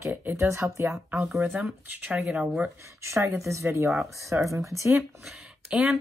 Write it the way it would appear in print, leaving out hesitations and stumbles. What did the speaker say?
It does help the algorithm to try to get our work, to try to get this video out so everyone can see it. And